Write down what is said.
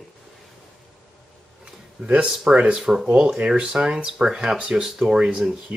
This spread is for all air signs. Perhaps your story is in here.